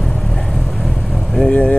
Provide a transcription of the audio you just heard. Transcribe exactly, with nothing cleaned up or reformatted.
Yeah, yeah, yeah.